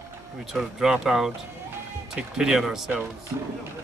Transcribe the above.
We sort of drop out, take pity on ourselves.